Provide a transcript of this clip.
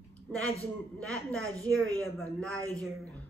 Not Nigeria, but Niger.